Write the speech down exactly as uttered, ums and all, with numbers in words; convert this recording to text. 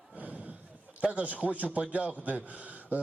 Також хочу подякувати.